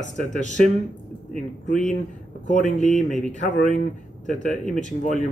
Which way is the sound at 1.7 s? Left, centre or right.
Left.